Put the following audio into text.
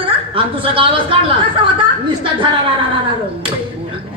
आणि दुसरा का आवाज काढला? कसा होता? नुसता धरा.